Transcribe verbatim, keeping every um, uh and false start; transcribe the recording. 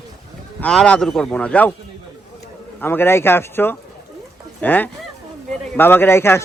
আর আদর করবো না, যাও। আমাকে রাইখা আসছো, হ্যাঁ, বাবাকে রাইখা।